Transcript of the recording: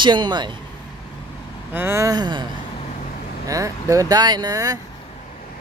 ชียงใหม่ นะเดินได้นะ